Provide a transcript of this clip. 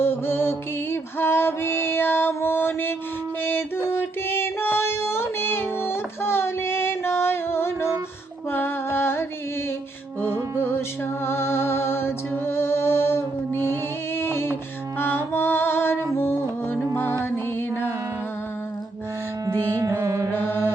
ওগো কি ভাবিয়া মনে এ দুটি নয়নে উথলে নয়ন পারি, ওগো সজনী আমার মন মানে না দিন।